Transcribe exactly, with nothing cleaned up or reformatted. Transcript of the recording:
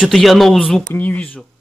Что-то я нового звука не вижу.